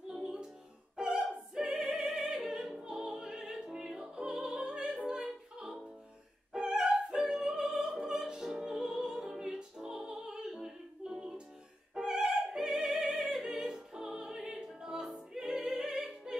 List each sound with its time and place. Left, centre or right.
0.1 s music: centre
1.8 s opera: right
2.1 s opera: centre
11.9 s music: centre
13.3 s opera: centre
15.3 s music: centre
15.6 s opera: centre